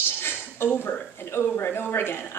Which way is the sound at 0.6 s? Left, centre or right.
Left.